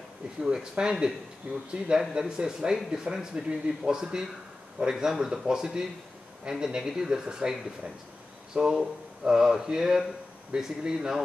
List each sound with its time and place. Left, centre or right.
0.4 s speech: centre
8.5 s speech: centre